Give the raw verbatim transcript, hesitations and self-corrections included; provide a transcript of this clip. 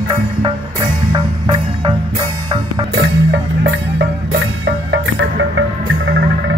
(no speech)